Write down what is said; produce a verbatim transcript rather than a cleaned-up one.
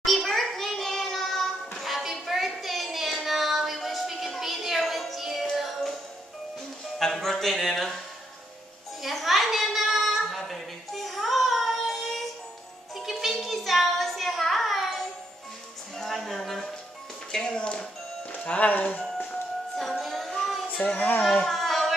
Happy birthday, Nana. Happy birthday, Nana. We wish we could be there with you. Happy birthday, Nana. Say hi, Nana. Say hi, baby. Say hi. Take your pinkies out. Say hi. Say hi, Nana. Caleb. Hi. Tell Nana hi. Say hi.